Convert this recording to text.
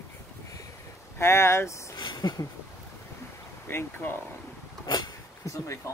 Has been calling. Somebody call.